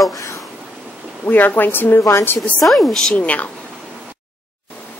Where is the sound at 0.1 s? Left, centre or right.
Left.